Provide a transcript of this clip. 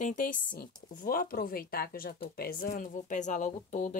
Vou aproveitar que eu já tô pesando, vou pesar logo todo.